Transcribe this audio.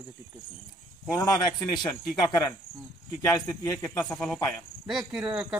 Corona vaccination, टीकाकरण की क्या स्थिति है, कितना सफल हो पाया? देखिए,